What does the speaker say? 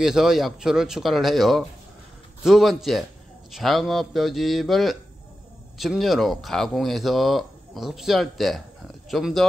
위해서 약초를 추가를 해요. 두 번째, 장어뼈즙을 즙료로 가공해서 흡수할 때 좀 더